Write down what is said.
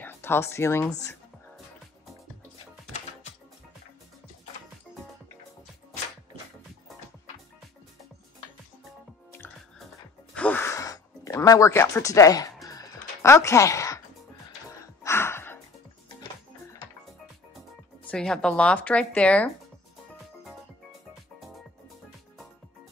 Tall ceilings. Whew. My workout for today. Okay. So you have the loft right there.